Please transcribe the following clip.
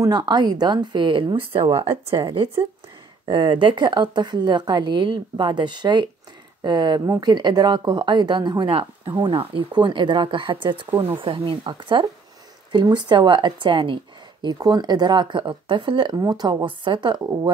هنا أيضا في المستوى الثالث ذكاء الطفل قليل بعض الشيء، ممكن إدراكه أيضا هنا يكون إدراكه حتى تكونوا فاهمين أكثر. في المستوى الثاني يكون إدراك الطفل متوسط.